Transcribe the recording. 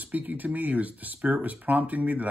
Speaking to me. The Spirit was prompting me that